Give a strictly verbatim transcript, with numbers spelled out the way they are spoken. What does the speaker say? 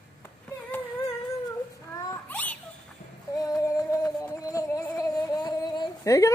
এইখানে।